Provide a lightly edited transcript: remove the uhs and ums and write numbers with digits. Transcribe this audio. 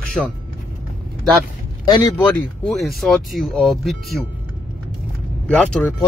That anybody who insults you or beat you, you have to report.